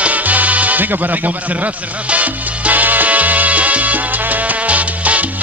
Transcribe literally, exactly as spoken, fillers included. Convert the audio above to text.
Venga para Montserrat.